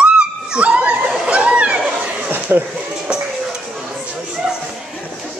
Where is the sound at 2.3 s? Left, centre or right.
Right.